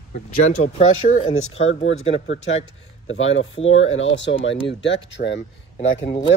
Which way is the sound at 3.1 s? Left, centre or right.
Left.